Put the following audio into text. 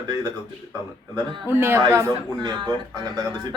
മറ്റേ ഇതൊക്കെ തന്ന്, എന്താണ്? ഉണ്ണിയപ്പം. പായസം, ഉണ്ണിയപ്പം, അങ്ങനത്തെ.